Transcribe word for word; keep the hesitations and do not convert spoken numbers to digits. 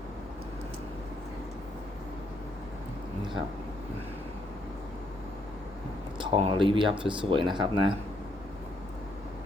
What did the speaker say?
นี่ครับ ทองระยิบยับสวยๆนะครับนะ